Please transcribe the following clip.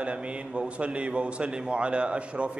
العالمين، وأصلي وأسلم على أشرف.